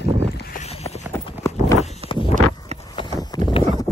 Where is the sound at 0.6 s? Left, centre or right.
Left.